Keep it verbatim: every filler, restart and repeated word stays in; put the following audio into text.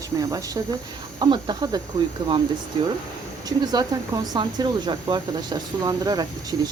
Başladı. Ama daha da koyu kıvamda istiyorum. Çünkü zaten konsantre olacak bu arkadaşlar. Sulandırarak içilecek.